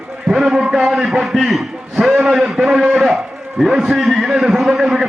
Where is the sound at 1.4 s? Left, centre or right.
Centre.